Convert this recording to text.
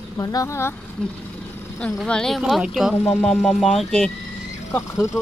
Mà nó hả? Ừ, cũng mà lên mất. Mà chị có khử.